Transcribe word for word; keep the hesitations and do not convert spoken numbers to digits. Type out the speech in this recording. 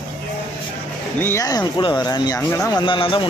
நீ ஏன் என் கூட வர? நீ அங்கெல்லாம் வந்தானா தான்.